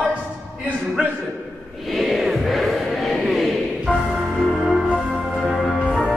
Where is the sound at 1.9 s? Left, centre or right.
Centre.